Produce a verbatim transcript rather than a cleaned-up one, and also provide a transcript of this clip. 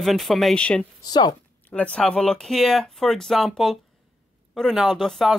Information. So let's have a look here. For example, Ronaldo,